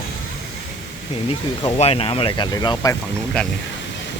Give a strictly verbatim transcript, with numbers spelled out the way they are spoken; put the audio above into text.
นี่นี่คือเขาว่ายน้ำอะไรกันเลยเราไปฝั่งนู้นกันเนี่ย